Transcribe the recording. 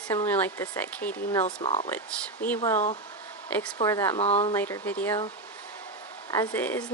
Similar like this at Katy Mills Mall, which we will explore that mall in later video, as it is.